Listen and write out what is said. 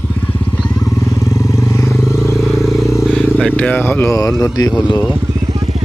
এটা হলো নদী হলো।